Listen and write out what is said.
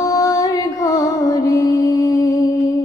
ঘরে।